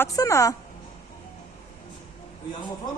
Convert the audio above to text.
Baksana. Yanıma oturamam.